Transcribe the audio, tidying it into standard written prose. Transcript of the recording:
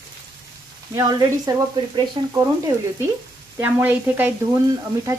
मी already सर्व preparation करून ठेवली होती, त्यामुळे इथे काही धुवून मिठाच्या.